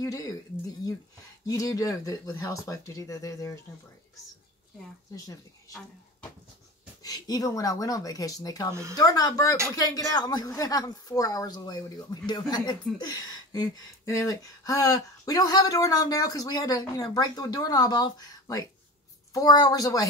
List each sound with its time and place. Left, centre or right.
0.0 s a sound: centre
1.4 s a woman's voice: centre
5.1 s a woman's voice: centre
7.0 s a woman's voice: centre